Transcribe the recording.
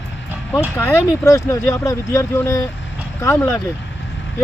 પણ કાયમી પ્રશ્ન જે આપણા વિદ્યાર્થીઓને કામ લાગે.